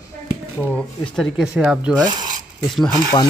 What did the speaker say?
तो इस तरीके से आप जो है इसमें हम पानी।